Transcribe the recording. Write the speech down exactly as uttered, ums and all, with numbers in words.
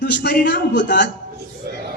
दुष्परिणाम होतात.